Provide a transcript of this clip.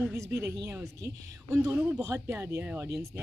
Movies भी रही हैं उसकी, उन दोनों को बहुत प्यार दिया है ऑडियंस ने।